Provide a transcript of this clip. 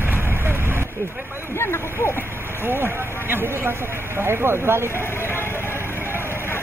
Yan, ako po. Oo. Yan. Sige, pasok. Ay po, balik.